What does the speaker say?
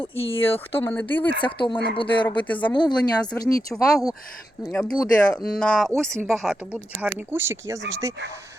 І хто мене дивиться, хто мене буде робити замовлення, зверніть увагу, буде на осінь багато, будуть гарні кущики. Я завжди.